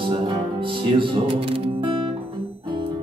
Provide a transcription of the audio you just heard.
Сезон.